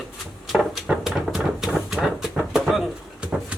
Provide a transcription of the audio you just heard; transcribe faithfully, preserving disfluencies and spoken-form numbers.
มามาเบิ่ง